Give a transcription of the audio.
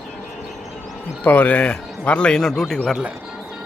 இப்போ அவர் வரல, இன்னும் டியூட்டிக்கு வரல.